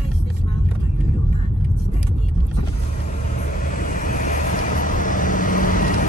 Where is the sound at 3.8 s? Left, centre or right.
Left.